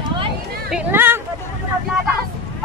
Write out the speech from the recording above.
Di na.